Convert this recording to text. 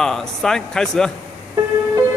3，开始。